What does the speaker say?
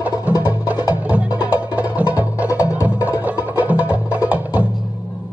(no speech)